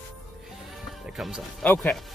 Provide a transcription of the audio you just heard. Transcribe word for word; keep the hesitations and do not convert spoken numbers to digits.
That comes off. Okay.